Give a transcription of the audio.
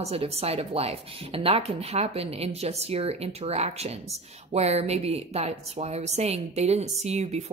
Positive side of life. And that can happen in just your interactions, where maybe that's why I was saying they didn't see you before.